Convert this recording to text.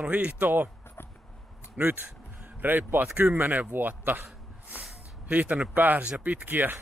Hiihtoa nyt reippaat 10 vuotta. Hiihtänyt pääasiassa pitkiä.